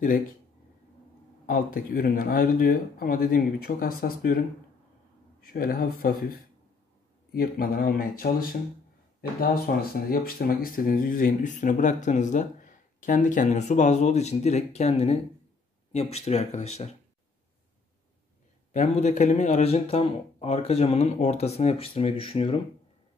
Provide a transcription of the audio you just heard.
Direkt alttaki üründen ayrılıyor. Ama dediğim gibi çok hassas bir ürün. Şöyle hafif hafif yırtmadan almaya çalışın. Ve daha sonrasında yapıştırmak istediğiniz yüzeyin üstüne bıraktığınızda kendi kendine su bazlı olduğu için direkt kendini yapıştırıyor arkadaşlar. Ben bu dekalimi aracın tam arka camının ortasına yapıştırmayı düşünüyorum.